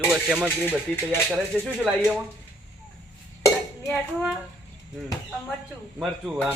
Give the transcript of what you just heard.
જુઓ, સામગ્રી બધી તૈયાર કરે છે. શું શું લાવી એમાં? મીઠું, મરચું. મરચું, હા.